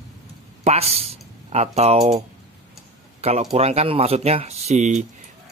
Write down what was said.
Pas atau kalau kurang kan maksudnya si